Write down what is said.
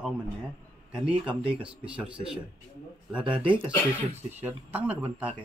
Ong mynne, kane kam dei ka special session. Lada dei ka special session, tang na ka bynta ka